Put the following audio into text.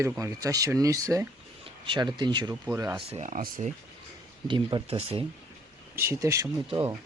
এরকম আর কি, 400-র নিচে 350-র উপরে আছে আছে, ডিম পাড়তেছে। শীতের সময় তো।